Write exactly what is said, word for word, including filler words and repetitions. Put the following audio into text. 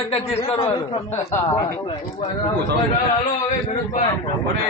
એકાદીશ કરવાનું. હાલો હવે ભરતભાઈ.